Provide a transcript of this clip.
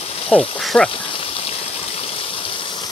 Oh crap!